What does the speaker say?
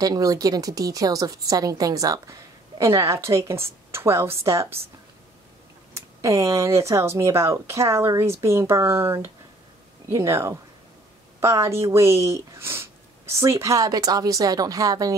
Didn't really get into details of setting things up. And I've taken 12 steps. And it tells me about calories being burned, you know, body weight, sleep habits. Obviously, I don't have any.